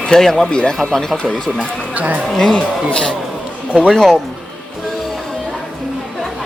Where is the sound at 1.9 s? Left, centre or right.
Right.